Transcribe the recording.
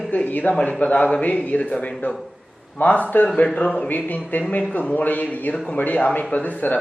இதமளிப்பதாகவே இருக்க வேண்டும். Master bedroom வீட்டின் தென்மேற்கு மூலையில் இருக்கும்படி அமைப்பது சிறப்பு.